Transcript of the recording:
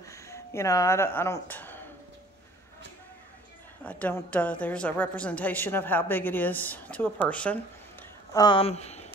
You know, I don't, there's a representation of how big it is to a person.